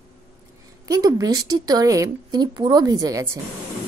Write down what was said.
কিন্তু বৃষ্টির তোড়ে তিনি পুরো ভিজে গেছেন।